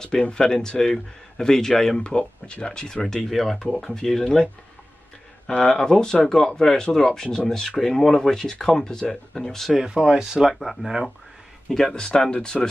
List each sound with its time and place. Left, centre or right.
0.0 s speech: centre
2.0 s speech: centre
5.6 s speech: centre
9.8 s speech: centre
10.5 s speech: centre
11.7 s speech: centre